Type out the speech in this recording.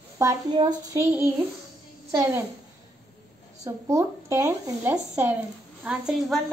Partner of 3 is 7. So put 10 and less 7. Answer is 1.